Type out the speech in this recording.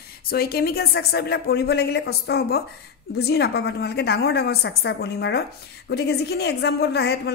চ' এই কেমিকেল ষ্ট্ৰাকচাৰবিলাক পঢ়িব লাগিলে কষ্ট হ'ব, বুজি নাপাবা তোমালোকে, ডাঙৰ ডাঙৰ ষ্ট্ৰাকচাৰ পলিমাৰৰ। গতিকে যিখিনি এক্সাম্পল আহে।